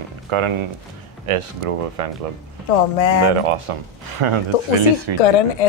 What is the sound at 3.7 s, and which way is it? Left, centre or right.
A woman's voice, right.